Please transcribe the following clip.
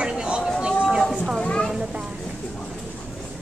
Oh, he's all the way in the back.